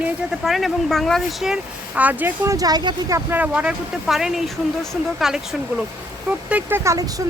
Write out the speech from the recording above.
নিয়ে যেতে পারেন এবং বাংলাদেশের যে কোনো জায়গা থেকে আপনারা অর্ডার করতে পারেন এই সুন্দর সুন্দর কালেকশনগুলো। প্রত্যেকটা কালেকশন।